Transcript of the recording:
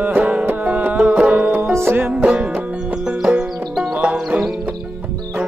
House in New Orleans.